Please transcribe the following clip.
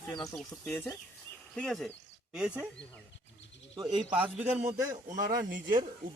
ব্যাকটেরিয়ানাশক ওষুধ পেয়েছে, ঠিক আছে, পেয়েছে। তো এই 5 বিঘার মধ্যে ওনারা নিজের।